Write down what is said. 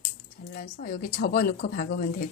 잘라서 여기 접어놓고 박으면 되고.